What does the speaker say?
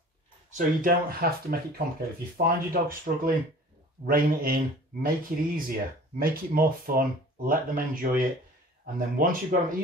So you don't have to make it complicated. If you find your dog struggling, rein it in, make it easier, make it more fun, let them enjoy it. And then once you've got them,